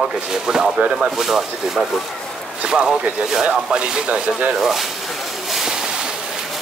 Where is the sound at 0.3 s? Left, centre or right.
Centre.